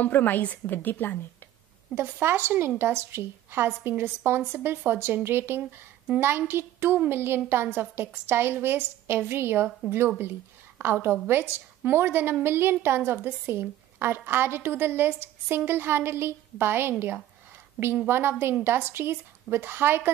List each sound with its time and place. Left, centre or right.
0.0 s a woman's voice: left
2.0 s a woman's voice: right
18.0 s a woman's voice: right